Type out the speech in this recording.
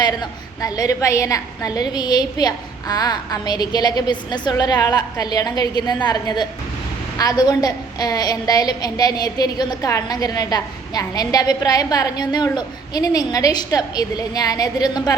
ആയിരുന്നു. നല്ലൊരു പയ്യനാ, നല്ലൊരു VIP-യാ. ആ അമേരിക്കയിലൊക്കെ ബിസിനസ് ഉള്ള ഒരാളാണ് കല്യാണം കഴിക്കുന്നതെന്ന് അറിഞ്ഞത്. അതുകൊണ്ട് എന്തായാലും എന്റെ അനിയത്തി എനിക്കൊന്ന് കാണണം കിരണേട്ടാ. ഞാൻ എന്റെ അഭിപ്രായം പറഞ്ഞു എന്നേ ഉള്ളൂ. ഇനി നിങ്ങളുടെ ഇഷ്ടം. ഇതിൽ ഞാനെതിരൊന്നും.